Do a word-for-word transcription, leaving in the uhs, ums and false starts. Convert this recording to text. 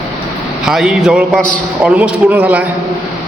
हाही जवळपास ऑलमोस्ट पूर्ण झाला आहे.